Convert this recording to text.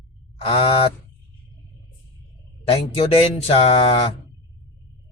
At thank you din sa